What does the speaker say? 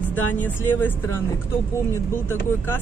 Здание с левой стороны. Кто помнит, был такой